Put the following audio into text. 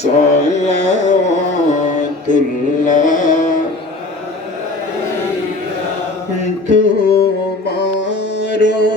সালাওয়াতুল্লাহ তোমার।